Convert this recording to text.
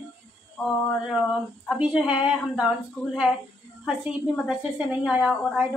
और अभी जो है हमदान स्कूल है, हसीब भी मदरसे से नहीं आया और आई।